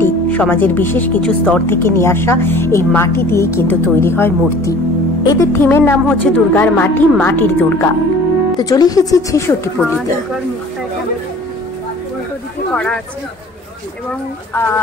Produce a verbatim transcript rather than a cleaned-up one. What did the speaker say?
সমাজের বিশেষ কিছু স্তর থেকে নিয়ে আসা এই মাটি দিয়েই কিন্তু তৈরি হয় মূর্তি। এদের থিমের নাম হচ্ছে দুর্গার মাটি, মাটির দুর্গা। তো চলে এসেছি ছেষট্টি পল্লীতে। দুর্গার মুখটা এখানে উল্টো দিকে করা আছে এবং।